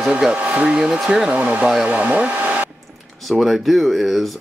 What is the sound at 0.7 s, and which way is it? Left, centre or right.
Speech, centre.